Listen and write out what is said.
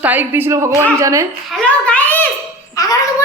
Strike দিয়েছিল ভগবান জানে। Hello guys, 11।